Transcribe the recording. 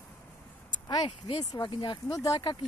Ах, весь в огнях. Ну да, как